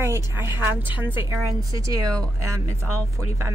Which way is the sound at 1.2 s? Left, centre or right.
Right.